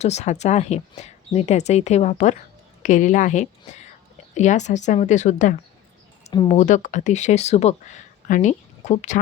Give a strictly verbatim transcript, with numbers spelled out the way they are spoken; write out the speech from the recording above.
जो साचा आहे मी त्याचा इथे वापर केलेला आहे. या साच्यामध्ये सुद्धा मोदक अतिशय सुबक आणि खूप छान.